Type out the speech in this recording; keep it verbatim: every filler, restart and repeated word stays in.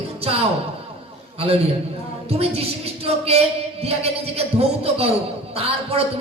চাও। হালেলুয়া। তুমি যীশু খ্রিস্টকে দিয়ে আগে নিজেকে ধৌত করো, তারপরে তুমি।